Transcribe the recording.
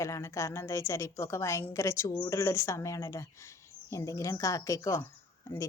കാരണം എന്താ വെച്ചാൽ ഇപ്പോൾ ഒക്കെ ഭയങ്കര ചൂടുള്ളൊരു സമയമാണല്ലോ. എന്തെങ്കിലും കാക്കയ്ക്കോ.